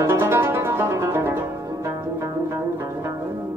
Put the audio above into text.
(no speech)